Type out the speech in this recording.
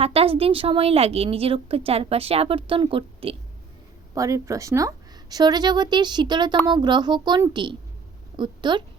27 দিন সময় লাগে নিজের অক্ষের চারপাশে আবর্তন করতে। পরের প্রশ্ন, সৌরজগতের শীতলতম গ্রহ কোনটি? উত্তর।